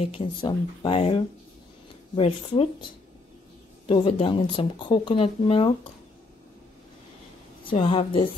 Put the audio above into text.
Making some boiled breadfruit. Dove it down in some coconut milk. So I have this.